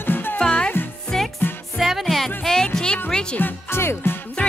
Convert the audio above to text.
5, 6, 7, and 8. Keep reaching. 2, 3.